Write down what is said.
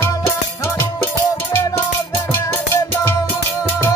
(no speech)